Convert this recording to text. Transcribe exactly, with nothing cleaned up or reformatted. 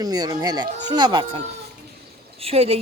Bilmiyorum hele. Şuna bakın. Şöyle.